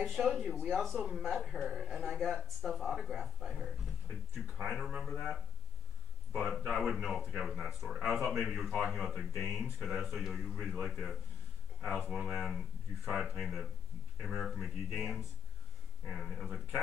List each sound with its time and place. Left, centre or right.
0.0 s speech: centre
0.9 s speech: centre
1.2 s speech: centre
4.6 s speech: centre